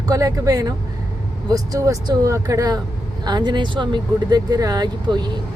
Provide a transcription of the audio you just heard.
తట్టుకోలేకపోయాను. వస్తూ వస్తూ అక్కడ ఆంజనేయ స్వామి గుడి దగ్గర ఆగిపోయి.